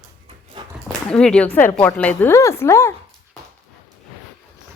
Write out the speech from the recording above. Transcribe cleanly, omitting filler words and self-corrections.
వీడియోకి సరిపోవట్లేదు అసలు.